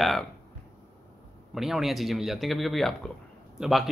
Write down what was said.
बढ़िया बढ़िया चीज़ें मिल जाती हैं कभी कभी आपको। तो बाकी।